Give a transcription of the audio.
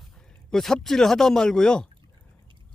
그 삽질을 하다 말고요.